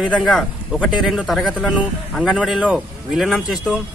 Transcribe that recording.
విధంగా 1, 2 తరగతులను అంగన్వాడీలో విలీనం చేస్తూ.